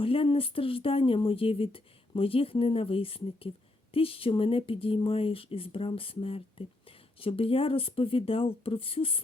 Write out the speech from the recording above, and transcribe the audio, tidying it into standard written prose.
Поглянь на страждання моє від моїх ненависників, Ти, що мене підіймаєш із брам смерти, щоб я розповідав про всю